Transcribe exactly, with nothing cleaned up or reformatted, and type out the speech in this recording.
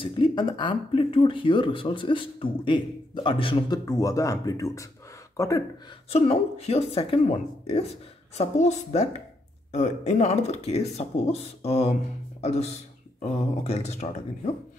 Basically, and the amplitude here results is two A, the addition of the two other amplitudes. Got it? So now here second one is, suppose that uh, in another case, suppose um, I'll just uh, okay, I'll just start again here.